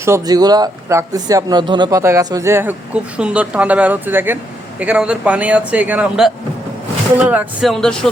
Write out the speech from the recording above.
সবজিগুলা রাখতেছি আপনার ধনে পাতা গাছ হয়েছে, খুব সুন্দর ঠান্ডা বের হচ্ছে। দেখেন এখানে আমাদের পানি আছে, এখানে আমরা রাখছি আমাদের।